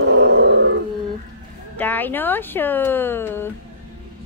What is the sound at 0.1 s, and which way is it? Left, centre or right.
Grunt, right.